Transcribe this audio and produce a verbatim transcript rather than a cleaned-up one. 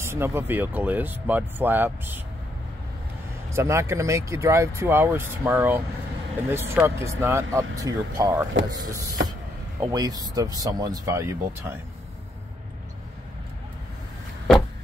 Of a vehicle is, mud flaps. So I'm not gonna make you drive two hours tomorrow, and this truck is not up to your par. That's just a waste of someone's valuable time.